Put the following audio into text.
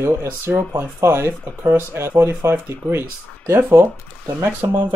is 0.5 occurs at 45 degrees. Therefore, the maximum